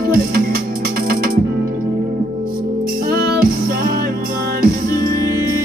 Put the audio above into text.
Outside my misery.